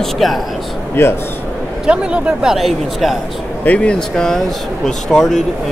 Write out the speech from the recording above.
Skies. Yes. Tell me a little bit about Avian Skies. Avian Skies was started